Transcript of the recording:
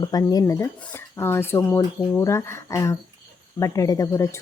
ಪಂದ್ ಎನ್ನುದು. ಸೊ ಮೂಲು ಪೂರ ಬಟಾಟೆದ ಪೂರ.